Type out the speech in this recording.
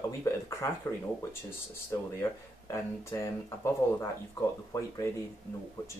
A wee bit of the crackery note, which is still there, and above all of that you've got the white bready note, which